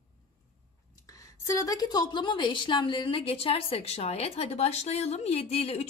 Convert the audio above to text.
Sıradaki toplama ve işlemlerine geçersek şayet, hadi başlayalım. 7 ile 3